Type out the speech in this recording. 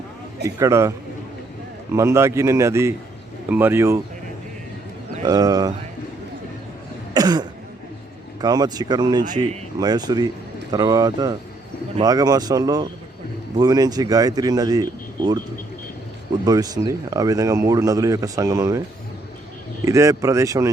ఇక్కడ మందాకిని నది మరియు కామత్ శిఖరం నుంచి మయసూరి, తర్వాత మాఘమాసంలో భూమి నుంచి గాయత్రి నది ఉద్భవిస్తుంది. ఆ విధంగా మూడు నదుల యొక్క సంగమమే ఇదే ప్రదేశం.